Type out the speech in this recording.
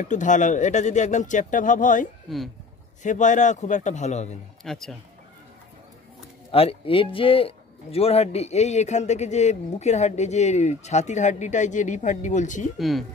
একটু ধার, এটা যদি একদম চ্যাপ্টা ভাব হয় সে পায়রা খুব একটা ভালো হবে না। আচ্ছা। আর এর যে জোর হাড্ডি, এই এখান থেকে যে বুকের হাড্ডি, যে ছাতির হাড্ডিটাই যে রিপ হাড্ডি বলছি,